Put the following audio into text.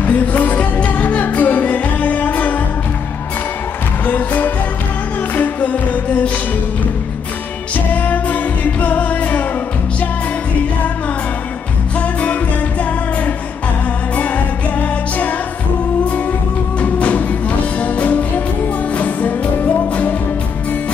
ברחוב קטן הפונה הימה, ריחות עננה וקולות השוק. כשאמרתי בואי, שאלתי למה, חלון קטן על הגג שפוך. החלום הרוח הזה לא בוער.